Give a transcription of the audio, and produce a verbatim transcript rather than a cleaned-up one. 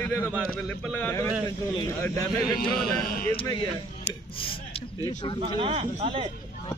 दे दो, बाद में लिप लगा दो, डैमेज कंट्रोल है, इसमें क्या है।